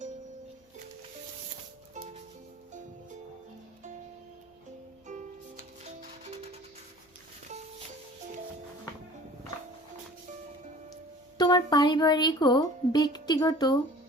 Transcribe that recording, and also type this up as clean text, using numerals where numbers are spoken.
তোমার পারিবারিক ও ব্যক্তিগত।